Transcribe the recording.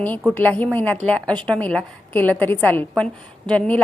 कुठल्याही महिन्यातल्या अष्टमीला केलं तरी चालेल, पण ज्यांनी.